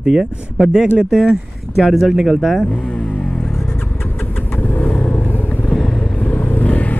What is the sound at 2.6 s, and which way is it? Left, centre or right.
Vehicle, left.